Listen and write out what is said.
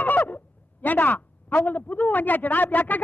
ஏண்டா அவங்களது புது வண்டியாச்சுடா, இப்படி அக்கா.